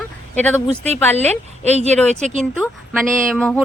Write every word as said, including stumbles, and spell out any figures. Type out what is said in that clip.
এটা তো বুঝতেই পারলেন। এই যে রয়েছে কিন্তু মানে।